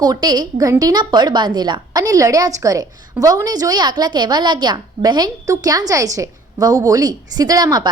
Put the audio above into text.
કોટે ઘંટીના પડ બાંધેલા અને લડ્યા જ કરે. વહુને જોઈ આખલા કહેવા લાગ્યા, બહેન, તું ક્યાં જાય છે? વહુ બોલી, શીતળામા.